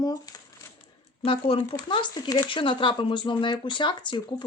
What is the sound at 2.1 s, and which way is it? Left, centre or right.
Speech, left.